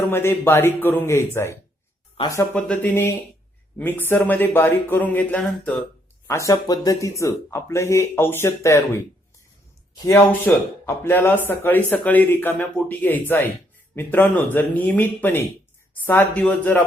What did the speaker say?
मध्ये बारीक करून घ्यायचं आहे. अशा पद्धतीने मिक्सरमध्ये बारीक करून घेतल्यानंतर अशा पद्धतीचं आपलं हे औषध तयार होईल. हे औषध आपल्याला सकाळी सकाळी रिकाम्या पोटी घ्यायचं आहे. मित्रांनो, जर नियमितपणे 7 दिवस जर.